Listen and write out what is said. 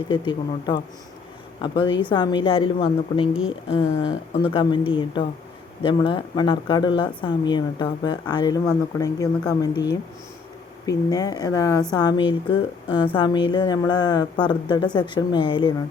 എത്തിക്കണം കേട്ടോ. അപ്പോൾ ഈ സാമിയിൽ ആരെങ്കിലും വന്നിട്ടുണ്ടെങ്കിൽ ഒന്ന് കമൻറ്റ് ചെയ്യും കേട്ടോ. ഇത് നമ്മളെ മണ്ണാർക്കാടുള്ള സാമിയാണ് കേട്ടോ. അപ്പോൾ ആരെങ്കിലും വന്നിട്ടുണ്ടെങ്കിൽ ഒന്ന് കമൻറ്റ് ചെയ്യും. പിന്നെ ഏതാ സാമിയിൽ നമ്മളെ പർദ്ദയുടെ സെക്ഷൻ മേലെയാണ്.